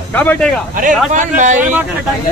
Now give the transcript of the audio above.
कब हटेगा? अरे इरफान भाई।